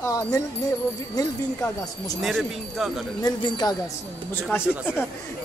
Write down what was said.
あ、ネルヴィン・カーガス。ネルビン・ガーガル。ネルヴィン・カーガス。難しい。